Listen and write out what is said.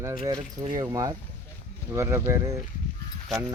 எனது பேர் சூரியகுமார், இவரோட பேர்.